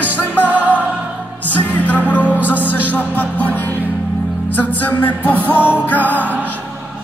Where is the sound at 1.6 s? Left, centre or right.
Left.